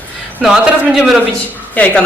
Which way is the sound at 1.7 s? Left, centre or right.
Centre.